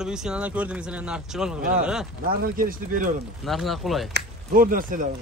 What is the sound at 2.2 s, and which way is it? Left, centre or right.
Speech, right.